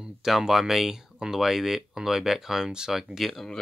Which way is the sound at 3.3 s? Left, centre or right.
Centre.